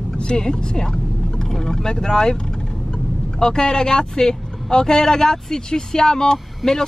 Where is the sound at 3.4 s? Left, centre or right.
Centre.